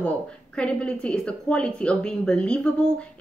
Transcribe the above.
Credibility is the quality of being believable.